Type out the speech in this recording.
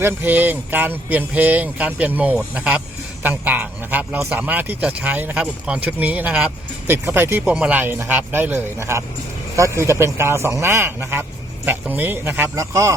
ลื่อนเพลง การเปลี่ยนเพลง การเปลี่ยนโหมดนะครับต่างๆนะครับ เราสามารถที่จะใช้นะครับอุปกรณ์ชุดนี้นะครับ ติดเข้าไปที่พวงมาลัยนะครับได้เลยนะครับ ก็คือจะเป็นกาวสองหน้านะครับ แปะตรงนี้นะครับ แล้วก็